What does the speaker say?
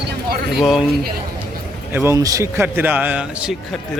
এবং শিক্ষার্থীরা।